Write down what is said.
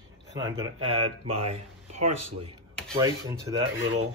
And I'm gonna add my parsley right into that little